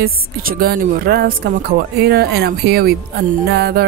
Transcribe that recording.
It's Ichigani Moras kama kawaida, and I'm here with another